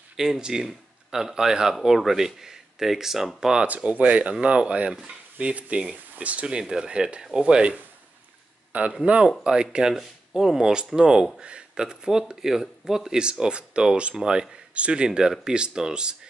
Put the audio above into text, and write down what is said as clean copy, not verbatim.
engine, and I have already taken some parts away, and now I am lifting the cylinder head away, and now I can almost know that what is of those my cylinder pistons.